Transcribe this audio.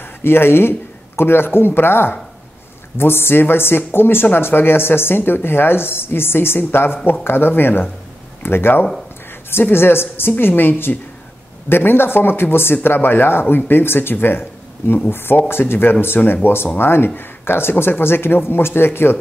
E aí, quando ela comprar, você vai ser comissionado, você vai ganhar R$ 68,06 por cada venda. Legal? Se você fizer simplesmente, dependendo da forma que você trabalhar, o empenho que você tiver, o foco que você tiver no seu negócio online, cara, você consegue fazer que nem eu mostrei aqui, ó.